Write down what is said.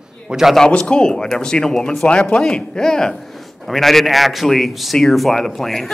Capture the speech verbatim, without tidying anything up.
which I thought was cool. I'd never seen a woman fly a plane. Yeah. I mean, I didn't actually see her fly the plane.